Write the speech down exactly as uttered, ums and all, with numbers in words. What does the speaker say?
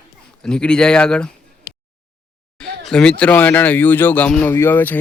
નીકળી જાય આગળ. તો મિત્રો, અટાણે વ્યૂ જો, ગામનો વ્યૂ આવે છે.